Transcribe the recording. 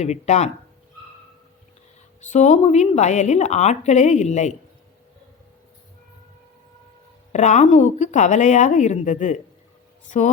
விட்டான். சோமுவின் வயலில் ஆட்களே இல்லை. ராமுவுக்கு கவலையாக இருந்தது.